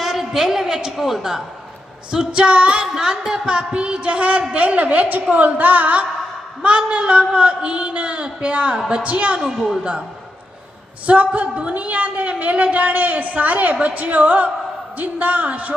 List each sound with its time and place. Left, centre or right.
0.0 s a woman's voice: centre
2.3 s a man's voice: right
2.8 s a woman's voice: centre
11.0 s a woman's voice: right